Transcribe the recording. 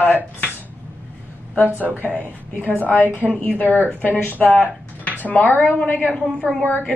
But that's okay because I can either finish that tomorrow when I get home from work.